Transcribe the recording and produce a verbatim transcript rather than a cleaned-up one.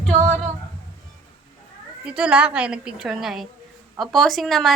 Choro. Dito lang, kaya nagpicture nga eh. O, posing naman.